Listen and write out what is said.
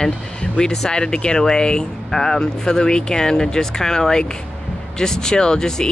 And we decided to get away for the weekend and just kind of like just chill, just